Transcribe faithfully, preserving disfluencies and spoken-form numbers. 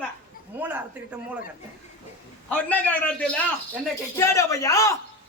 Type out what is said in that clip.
மூளை அறுத்துக்கிட்ட மூளை கட்ட. அவர் என்ன கேக்குறாரு தெரியல? என்ன கேட்க? கேடா பையா.